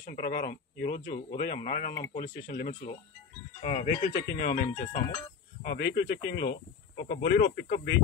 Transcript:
ప్రకారం ఈరోజు ఉదయం నారాయణవనం పోలీస్ స్టేషన్ లిమిట్స్లో వెహికల్ చెక్కింగ్ మేము చేస్తాము. ఆ వెహికల్ చెక్కింగ్లో ఒక బొలెరో పికప్.